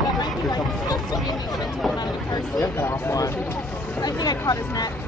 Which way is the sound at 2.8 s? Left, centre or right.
Left.